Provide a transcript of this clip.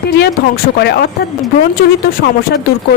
Bacteria ধ্বংস করে, অর্থাৎ ব্রণজনিত সমস্যা দূর।